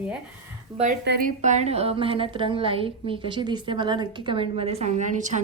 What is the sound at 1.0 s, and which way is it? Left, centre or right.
A woman's voice, right.